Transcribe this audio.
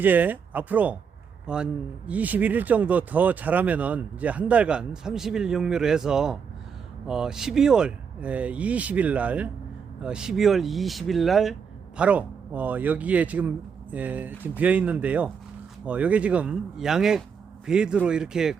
이제 앞으로 한 21일 정도 더 자라면은 이제 한 달간 30일 육묘로 해서 12월 20일 날, 12월 20일 날 바로 여기에 지금 비어 있는데요. 여기 지금 양액 베드로 이렇게.